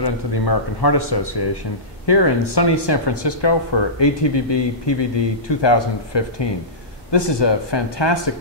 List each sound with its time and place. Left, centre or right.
0.0 s speech: left